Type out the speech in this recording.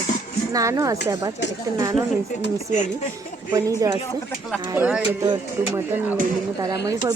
নানও আছে, আবার একটা নানও নিছি আমি, পনিরও আছে। আর এদিকে তো একটু মটন লইলিমু, তারা মনে।